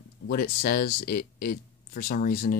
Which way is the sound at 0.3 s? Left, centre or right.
Left.